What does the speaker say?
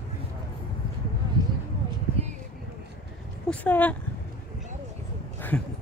Pusa.